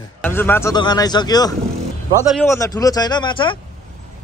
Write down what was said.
हामी चाहिँ माछा दोकान आइसक्यो। ब्रदर, योभन्दा ठुलो छैन माछा?